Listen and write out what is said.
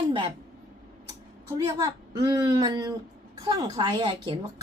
แบบ เขาเรียกว่ามันคลั่งไคล้อะเขียนว่า